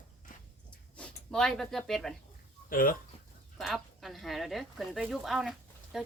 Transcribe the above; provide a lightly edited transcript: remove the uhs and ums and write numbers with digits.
บ่อยไปเกลือเป็ดบัด เออ ก็เอาอันหาแล้วเด้อขึ้นไปยุบเอานะ.